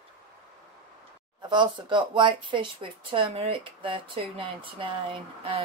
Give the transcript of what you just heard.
I've also got white fish with turmeric, they're 2.99,